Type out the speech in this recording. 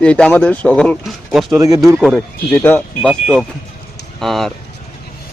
এটা আমাদের সকল কষ্ট থেকে দূর করে, যেটা বাস্তব। আর।